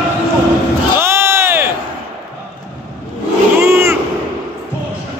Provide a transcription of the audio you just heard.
3! 0!